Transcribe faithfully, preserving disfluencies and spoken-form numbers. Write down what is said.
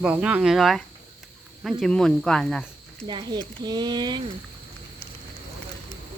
บอกน้องไงร้อย มันจะหมุนก่อนล่ะ อย่าเห็ดแห้ง